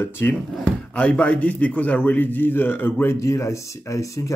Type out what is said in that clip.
Team. I buy this because I really did a great deal. I think.